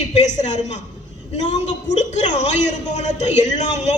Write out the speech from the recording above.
பேசுறாருமா, நாங்க கொடுக்கிற 1000 ரூபாயில தான் எல்லா.